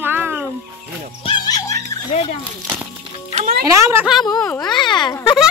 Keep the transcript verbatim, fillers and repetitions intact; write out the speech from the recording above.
আম এটা আমরা খামো। হ্যাঁ।